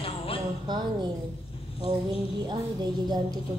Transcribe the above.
Mahangin. O windy ay, dayjay gayam ti.